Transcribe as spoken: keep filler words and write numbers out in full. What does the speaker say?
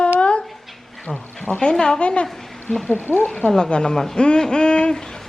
Oh, okay na, okay na. Naku po, talaga naman. Mm-mm.